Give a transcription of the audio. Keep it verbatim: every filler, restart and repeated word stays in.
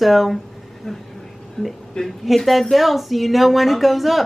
So hit that bell so you know when it goes up.